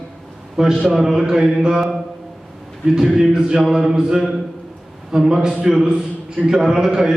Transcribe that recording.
Başta Aralık ayında yitirdiğimiz canlarımızı anmak istiyoruz. Çünkü Aralık ayı.